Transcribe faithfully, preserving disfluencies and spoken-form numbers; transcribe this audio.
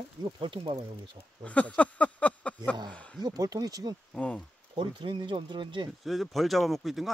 이거 벌통 봐봐, 여기서 여기까지. 이야, 이거 벌통이 지금 어. 벌이 들어있는지 안 들어있는지. 저, 벌 잡아먹고 있던 거.